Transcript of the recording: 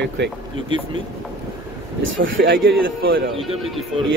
Quick. You give me? It's for free. I give you the photo. You give me the photo.